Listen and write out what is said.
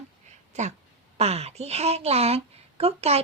จากป่าที่แห้งแล้งก็กลาย